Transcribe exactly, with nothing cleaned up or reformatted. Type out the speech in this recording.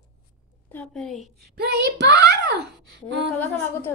Tá, peraí. Peraí, para! Ah, coloca logo o teu.